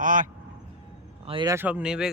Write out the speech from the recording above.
এরা সব নেবে।